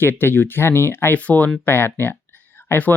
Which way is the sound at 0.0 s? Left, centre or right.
Left.